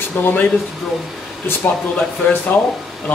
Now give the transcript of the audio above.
Millimeters to spot drill that first hole, and